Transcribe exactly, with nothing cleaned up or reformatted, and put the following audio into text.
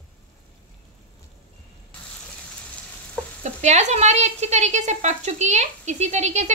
तो प्याज हमारी अच्छी तरीके से पक चुकी है। इसी तरीके से।